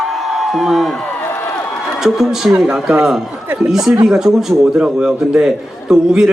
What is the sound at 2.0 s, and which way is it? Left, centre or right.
A man's voice, centre.